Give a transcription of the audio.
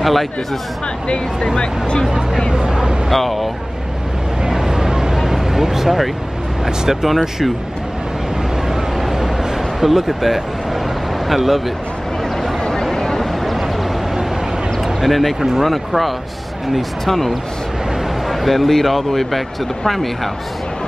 I like this. It's hot days, they might choose this. Oh. Whoops, sorry. I stepped on her shoe. But look at that. I love it. And then they can run across in these tunnels that lead all the way back to the primate house.